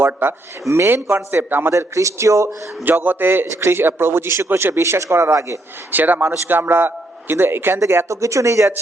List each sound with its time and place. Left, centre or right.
0.0 s a man's voice: right
1.1 s a man's voice: right
1.7 s speech: right
3.0 s a man's voice: right
4.8 s speech: right
5.9 s a man's voice: right
7.8 s speech: right